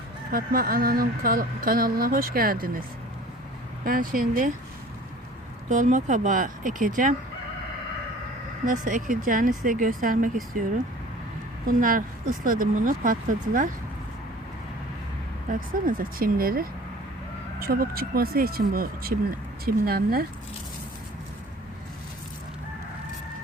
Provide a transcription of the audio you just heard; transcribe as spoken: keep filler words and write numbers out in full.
Fatma Ana'nın kanalına hoş geldiniz. Ben şimdi dolma kabağı ekeceğim. Nasıl ekileceğini size göstermek istiyorum. Bunlar ısladım bunu, patladılar. Baksanıza çimleri. Çabuk çıkması için bu çim, çimlemler.